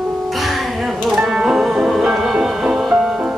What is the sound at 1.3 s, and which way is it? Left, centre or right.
Music, centre.